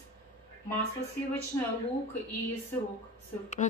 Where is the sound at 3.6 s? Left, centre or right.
Left.